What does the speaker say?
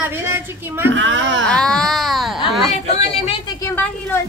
La vida de Chiquimán. Ah. Póngale mente, ¿quién va a gilo?